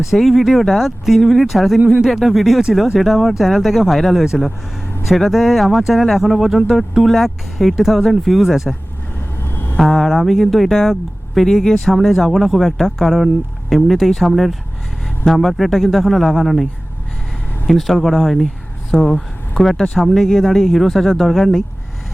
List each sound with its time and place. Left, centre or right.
0.0 s speech: centre
9.4 s vehicle: left
9.7 s speech: centre
17.7 s speech: centre